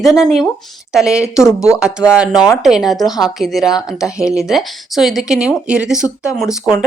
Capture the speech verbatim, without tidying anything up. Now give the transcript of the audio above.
ಇದನ್ನ ನೀವು ತಲೆ ತುರ್ಬು ಅಥವಾ ನಾಟ್ ಏನಾದರೂ ಹಾಕಿದ್ದೀರಾ ಅಂತ ಹೇಳಿದ್ರೆ, ಸೊ ಇದಕ್ಕೆ ನೀವು ಈ ರೀತಿ ಸುತ್ತ ಮುಡಿಸ್ಕೊಂಡ್ರೆ.